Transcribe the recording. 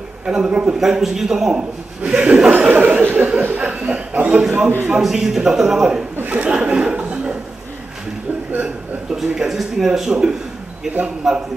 Ένα μικρό ποντικάκι που ζυγίζει το μόνο του. Από ό,τι θυμάμαι, ζύγιζε 38 γραμμάρια. Το ψιλικατζή στην Ερεσού ήταν μαρτυρία.